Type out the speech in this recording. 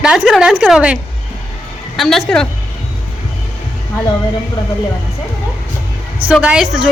Dance કરો, dance કરો હવે, આમ ડાન્સ કરો. હાલો, હવે રમકડા ભરી લેવાના છે બધા. So guys.